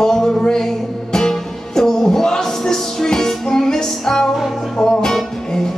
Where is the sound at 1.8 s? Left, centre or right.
Centre.